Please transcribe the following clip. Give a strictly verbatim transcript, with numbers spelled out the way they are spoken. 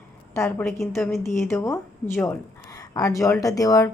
তারপরে কিন্তু আমি দিয়ে দেবো জল। আর জলটা দেওয়ার।